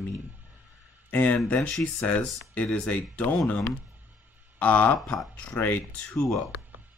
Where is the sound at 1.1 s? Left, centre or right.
Left.